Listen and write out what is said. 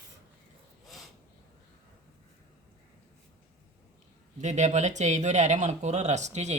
ഇത് ഇതേപോലെ ചെയ്തൊരു അരമണിക്കൂർ റെസ്റ്റ്.